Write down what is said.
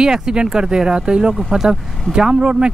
Accident कर दे रहा। तो ये लोग मतलब जाम रोड में।